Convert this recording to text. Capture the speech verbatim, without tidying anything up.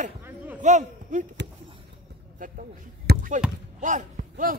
Vamos! Será que tá longe? Foi! Bora! Vamos!